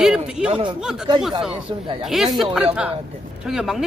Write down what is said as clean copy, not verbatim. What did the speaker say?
내일부터 이 형 죽었다, 끝까지 죽었어. 가겠습니다. 양양이 개스파르타. 오야봉한테. 저기 막내.